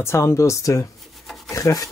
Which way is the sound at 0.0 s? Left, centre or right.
Left.